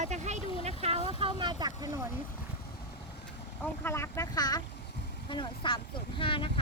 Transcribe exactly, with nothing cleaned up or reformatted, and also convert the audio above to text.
เราจะให้ดูนะคะว่าเข้ามาจากถนน องครักษ์นะคะ ถนน สามศูนย์ห้า นะคะ